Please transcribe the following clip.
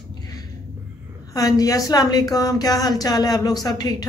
हाँ जी, अस्सलाम वालेकुम, क्या हाल चाल है? आप लोग सब ठीक?